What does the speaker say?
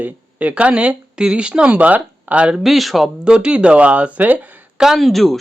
এখানে 30 নম্বর আরবি শব্দটি দেওয়া আছে কাঞ্জু।